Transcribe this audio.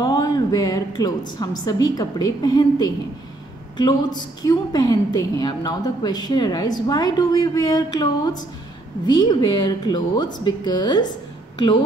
All wear clothes. हम सभी कपड़े पहनते हैं। क्लोथ्स क्यों पहनते हैं? अब now the question arise, why do we wear clothes? We wear clothes because clothes